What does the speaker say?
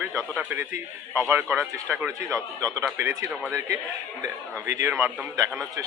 যতটা পেরেছি কভার করার চেষ্টা করেছি, যতটা পেরেছি তোমাদেরকে ভিডিওর মাধ্যমে দেখানোর চেষ্টা।